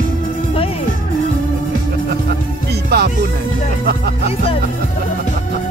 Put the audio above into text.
可以。欲罢不能。对，医生。